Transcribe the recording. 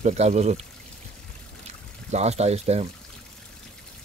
Sper că ați văzut. Dar asta este.